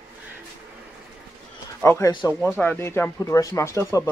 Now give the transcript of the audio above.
Okay, so once I did that, I'm gonna put the rest of my stuff up.